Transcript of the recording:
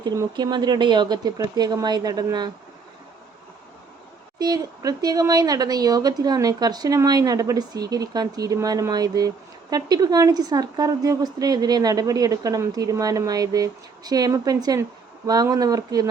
മുഖ്യമന്ത്രിയുടെ യോഗത്തിൽ പ്രത്യേകമായി നടന്ന യോഗത്തിലാണ് കർശനമായ നടപടി സ്വീകരിക്കാൻ തീരുമാനമായത്. തട്ടിപ്പ് കാണിച്ച സർക്കാർ ഉദ്യോഗസ്ഥരെതിരെ നടപടിയെടുക്കണം തീരുമാനമായത്. ക്ഷേമ പെൻഷൻ വാങ്ങുന്നവർക്ക്.